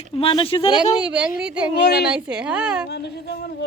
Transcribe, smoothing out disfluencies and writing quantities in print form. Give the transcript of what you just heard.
মানুষই যেরকম ব্যাংরি ব্যাংরি টেংরি বানাইছে। হ্যাঁ। মানুষই যেমন।